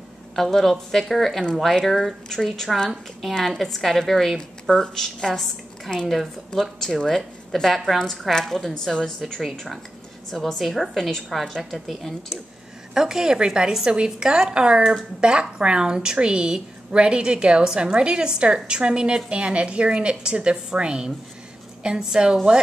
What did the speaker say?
A little thicker and wider tree trunk, and it's got a very birch-esque kind of look to it. The background's crackled, and so is the tree trunk. So we'll see her finished project at the end too. Okay, everybody, so we've got our background tree ready to go. So I'm ready to start trimming it and adhering it to the frame. And so what